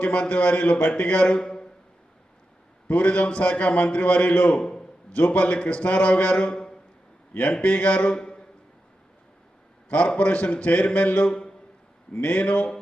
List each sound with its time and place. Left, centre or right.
0.0 s a man's voice: left
2.8 s a man's voice: left
4.6 s a sound: centre
5.1 s a man's voice: left
7.6 s a man's voice: left
8.1 s a sound: left
10.2 s a man's voice: left